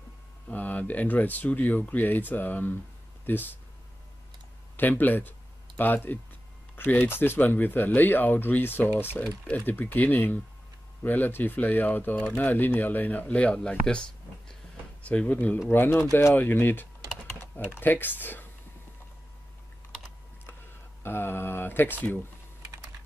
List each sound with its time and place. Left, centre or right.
0.5 s speech: left
4.7 s speech: left; by 14.0 s centre
15.0 s speech: left
21.0 s speech: left